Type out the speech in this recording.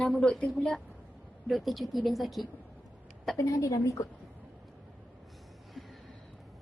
Nama doktor pula, Doktor Cuti bin Sakit. Tak pernah ada dalam rekod.